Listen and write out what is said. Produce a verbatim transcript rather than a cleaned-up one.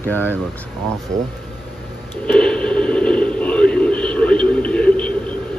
Guy looks awful. Are you frightened yet?